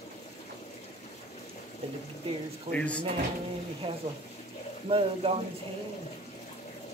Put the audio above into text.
And the deer's clean man, and he has a mug on his head.